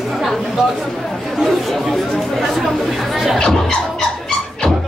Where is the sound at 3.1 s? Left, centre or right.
Centre.